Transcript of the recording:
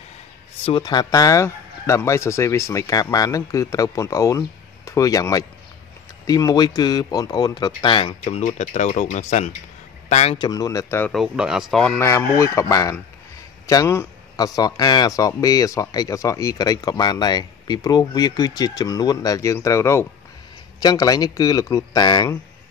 សួរថាតើដើម្បីសរសេរវិសមីការបានហ្នឹងគឺត្រូវបងប្អូនធ្វើយ៉ាងម៉េច? ទី1គឺបងប្អូនត្រូវតាងចំនួនដែលត្រូវរកនឹងសិនតាងចំនួនដែលត្រូវរកដោយអក្សរណាមួយក៏បានអញ្ចឹងអក្សរ A អក្សរ B អក្សរ X អក្សរ Y ក៏បានដែរពីព្រោះវាគឺជាចំនួនដែលយើងត្រូវរកអញ្ចឹងកន្លែងនេះគឺលោកគ្រូតាង។